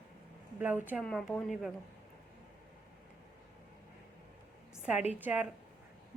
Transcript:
ब्लाऊजच्या मापाहून हे बघा, 4.5.